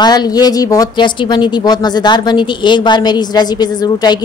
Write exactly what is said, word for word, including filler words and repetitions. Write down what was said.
बहरहाल ये जी बहुत टेस्टी बनी थी, बहुत मज़ेदार बनी थी। एक बार मेरी इस रेसिपी से ज़रूर ट्राई।